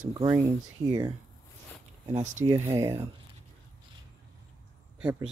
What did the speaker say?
Some greens here, and I still have peppers.